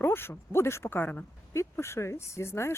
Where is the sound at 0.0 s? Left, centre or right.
Left.